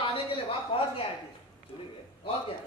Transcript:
आने के लिए वहाँ पहुंच गया आर्टिस्ट। और क्या।